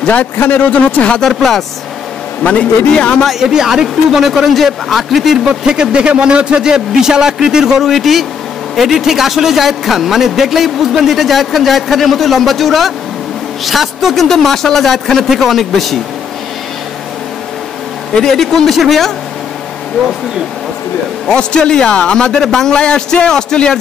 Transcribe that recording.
জায়েদ খানের ওজন হচ্ছে 1000 প্লাস। মানে এটি আরেকটু মনে করেন যে আকৃতির থেকে দেখে মনে হচ্ছে যে বিশাল আকৃতির গরু এটি। এটি ঠিক আসলে জায়েদ খান, মানে দেখলেই বুঝবেন যে এটা জায়েদ খান, জায়েদ খানের মতোই লম্বা চৌড়া, স্বাস্থ্য কিন্তু মাশাআল্লাহ জায়েদ খানের থেকে অনেক বেশি। এটি কোন দেশের ভাইয়া? অস্ট্রেলিয়া। আমাদের বাংলায় আসছে অস্ট্রেলিয়ার।